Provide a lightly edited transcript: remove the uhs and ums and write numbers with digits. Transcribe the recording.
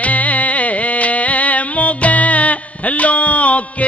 मुगलों के।